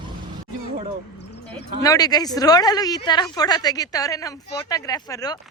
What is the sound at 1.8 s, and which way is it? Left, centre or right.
A woman's voice, centre.